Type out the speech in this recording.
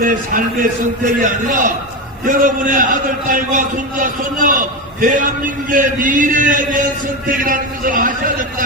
삶의 선택이 아니라 여러분의 아들, 딸과 손자, 손녀, 대한민국의 미래에 대한 선택이라는 것을 아셔야 됩니다.